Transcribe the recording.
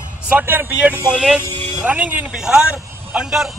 Certain B.Ed college running in Bihar under